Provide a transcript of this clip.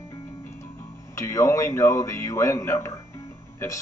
Do you only know the UN number? If